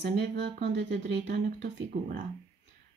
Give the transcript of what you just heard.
Me V këndet e drejta në këto figura.